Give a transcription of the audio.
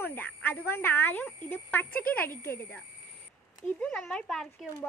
ഉണ്ട്. അതുകൊണ്ട് ആരും ഇത് പച്ചയ്ക്ക് കഴിക്കരുത്. ഇത് നമ്മൾ പറിക്കുമ്പോൾ.